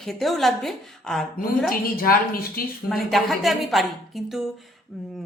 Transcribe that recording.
খেতেও লাগবে। আর নুন, চিনি, ঝাল, মিষ্টি মানে দেখাতে আমি পারি, কিন্তু।